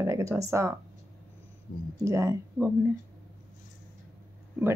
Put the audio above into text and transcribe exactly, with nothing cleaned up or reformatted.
है कि थोड़ा सा जाए घूमने। बट।